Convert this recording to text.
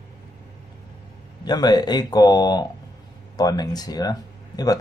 因為呢個代名詞咧，呢個。